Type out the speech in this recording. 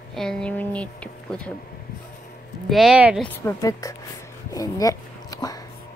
And we need to put her there. That's perfect. And that.